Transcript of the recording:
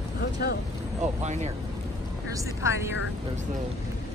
Hotel. Oh, Pioneer. Here's the Pioneer. There's the.